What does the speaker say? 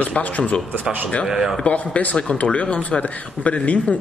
Das passt schon so. Das passt schon so, ja. Wir brauchen bessere Kontrolleure und so weiter. Und bei den Linken